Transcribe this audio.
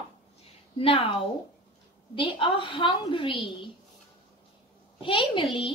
Now they are hungry. Hey Millie.